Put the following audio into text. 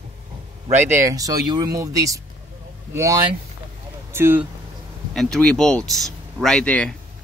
Right there. So you remove these 1, 2, and 3 bolts right there.